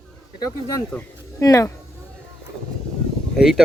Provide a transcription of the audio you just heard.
এটাও কি জানতো? না। এইটা।